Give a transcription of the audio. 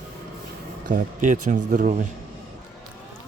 Капець, він здоровий.